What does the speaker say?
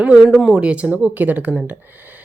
വീണ്ടും മൂടി വെച്ചൊന്ന് കുക്ക് ചെയ്തെടുക്കുന്നുണ്ട്.